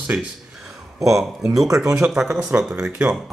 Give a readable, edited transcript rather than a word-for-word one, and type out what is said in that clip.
Vocês. Ó, o meu cartão já tá cadastrado, tá vendo aqui, ó?